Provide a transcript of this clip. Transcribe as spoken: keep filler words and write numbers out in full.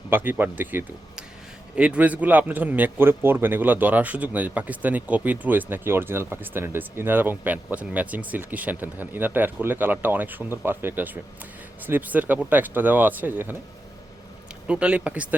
বাকি পার্ট দেখিয়ে দেবো। এই ড্রেসগুলো আপনি যখন মেক করে পরবেন, এগুলো ধরার সুযোগ নাই যে পাকিস্তানি কপি ড্রেস নাকি original Pakistani dress. Inner এবং প্যান্ট পাচ্ছেন ম্যাচিং সিল্কি শ্যান্টেন। দেখেন, ইনারটা অ্যাড করলে কালারটা অনেক সুন্দর পারফেক্ট আসবে। স্লিভসের কাপড়টা এক্সট্রা দেওয়া আছে যেখানে টোটালি পাকিস্তানি।